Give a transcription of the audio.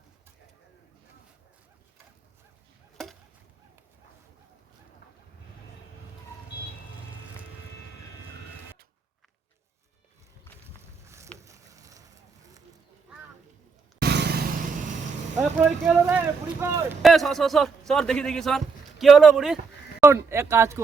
কই কি হলো রে বুড়ি কই? এ সর সর সর সর, দেখি দেখি সর, কি হলো বুড়ি? শোন, এক কাজ কর।